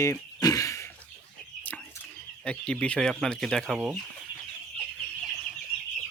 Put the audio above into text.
একটি বিষয় আপনাদেরকে দেখাবো।